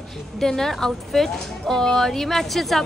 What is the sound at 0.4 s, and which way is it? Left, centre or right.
A woman's voice, centre.